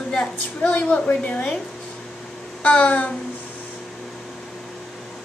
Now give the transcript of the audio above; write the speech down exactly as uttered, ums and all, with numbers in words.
That's really what we're doing. Um.